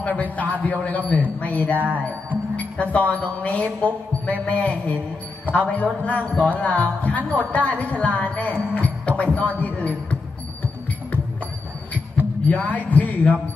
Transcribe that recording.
กันเป็นตาเดียวเลยครับเนี่ย ไม่ได้ ถ้าซ่อนตรงนี้ปุ๊บแม่เห็น เอาไปลดร่างสอนรามฉันอดได้พิชลาแน่ ต้องไปซ่อนที่อื่น ย้ายที่ครับ